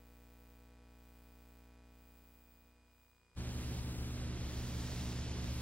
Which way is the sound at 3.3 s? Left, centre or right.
Left.